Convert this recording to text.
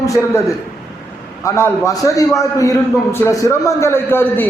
சிறந்தது. ஆனால் வசதி வாய்ப்பு இருந்தும் சில சிரமங்களை கருதி